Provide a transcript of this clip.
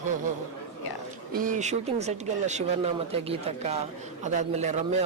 ಈ ಶೂಟಿಂಗ್ ಸೆಟ್ಗೆಲ್ಲ ಶಿವಣ್ಣ ಮತ್ತೆ ಗೀತಕ್ಕ, ಅದಾದ್ಮೇಲೆ ರಮ್ಯಾ.